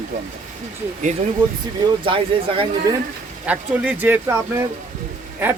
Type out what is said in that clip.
আমরা। এই জন্য বলছি ভিউ, যাই যে জায়গায় নেবেন, অ্যাকচুয়ালি যেটা আপনার।